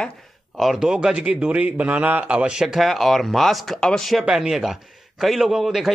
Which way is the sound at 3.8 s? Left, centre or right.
Centre.